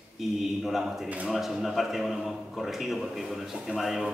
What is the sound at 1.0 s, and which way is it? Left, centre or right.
Speech, right.